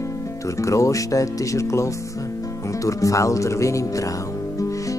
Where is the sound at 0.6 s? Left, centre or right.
Left.